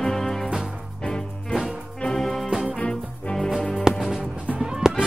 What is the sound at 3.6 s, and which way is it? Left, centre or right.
Music, centre.